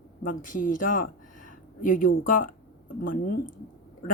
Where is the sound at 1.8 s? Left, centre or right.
Left.